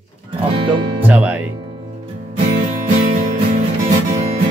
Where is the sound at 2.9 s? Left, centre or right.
Right.